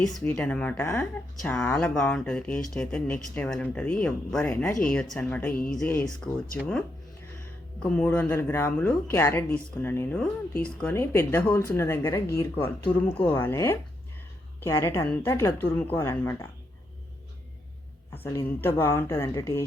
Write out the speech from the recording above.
Sweet అనమాట. చాలా బాగుంటుంది టేస్ట్ అయితే, నెక్స్ట్ లెవెల్ ఉంటుంది. ఎవరైనా చేయొచ్చు అనమాట, ఈజీగా చేసుకోవచ్చు. ఒక 300 గ్రాములు క్యారెట్ తీసుకున్నాను నేను. తీసుకొని పెద్ద హోల్స్ ఉన్న దగ్గర గీరుకోవాలి, తురుముకోవాలి. క్యారెట్ అంతా అట్లా తురుముకోవాలన్నమాట. అసలు ఎంత బాగుంటుంది అంటే టేస్ట్.